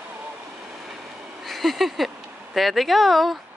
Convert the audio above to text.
There they go.